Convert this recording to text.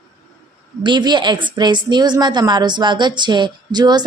દિવ્ય એક્સપ્રેસ ન્યૂઝમાં તમારું સ્વાગત છે. જુઓ.